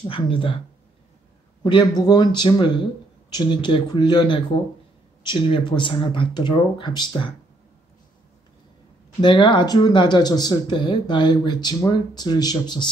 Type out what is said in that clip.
합니다. 우리의 무거운 짐을 주님께 굴려내고 주님의 보상을 받도록 합시다. 내가 아주 낮아졌을 때 나의 외침을 들으시옵소서.